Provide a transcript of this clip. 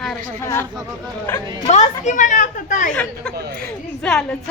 बस की मग आता ताई. झालं.